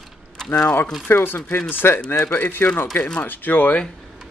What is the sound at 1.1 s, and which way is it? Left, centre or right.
Speech, left.